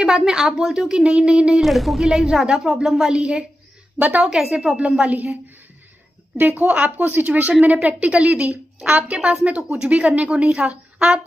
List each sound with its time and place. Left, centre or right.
0.0 s a woman's voice: centre
1.6 s speech: centre
2.0 s a woman's voice: centre
6.3 s a woman's voice: right